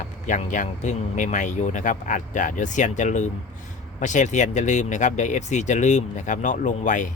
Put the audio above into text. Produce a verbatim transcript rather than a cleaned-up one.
ยังยังเพิ่งใหม่ๆอยู่นะครับ อาจจะเดี๋ยวเซียนจะลืม ไม่ใช่เซียนจะลืมนะครับ เดี๋ยว FC จะลืมนะครับเนาะลงไว